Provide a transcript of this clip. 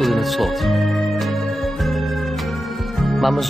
In het slot. Maar mijn